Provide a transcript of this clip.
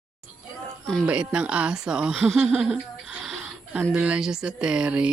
Ang bait ng aso, oh. Andun lang siya sa terrace.